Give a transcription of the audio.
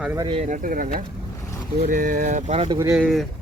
அது மாதிரி நட்டுக்கிறாங்க. இது ஒரு பாராட்டுக்குரிய.